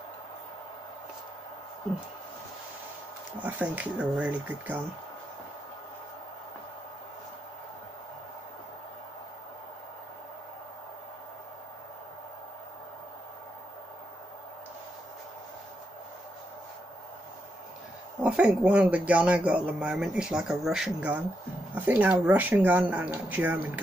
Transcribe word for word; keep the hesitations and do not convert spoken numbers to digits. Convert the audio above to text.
I think it's a really good gun. I think one of the gun I got at the moment is like a Russian gun. I think that Russian gun and that German gun.